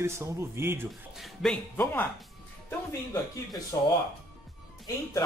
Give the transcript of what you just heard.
Descrição do vídeo. Bem, vamos lá. Então vindo aqui, pessoal, ó, entrar.